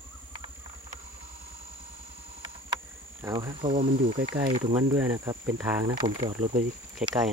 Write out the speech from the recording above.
เอาครับเพราะว่ามันอยู่ใกล้ๆตรงนั้นด้วยนะครับ เป็นทางนะผมจอดรถไว้ใกล้ๆ